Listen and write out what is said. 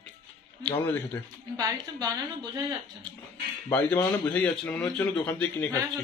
কেমন হয়েছে খেতে? বাড়িতে বানানো বোঝাই যাচ্ছে না। বাড়িতে বানানো বোঝাই যাচ্ছে না, মনে হচ্ছে না দোকান থেকে কিনে খাচ্ছি।